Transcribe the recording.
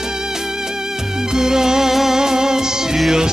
Gracias.